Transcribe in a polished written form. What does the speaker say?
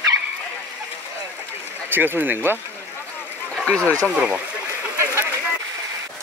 지가 소리 낸 거야? 코끼리 소리 처음 들어봐.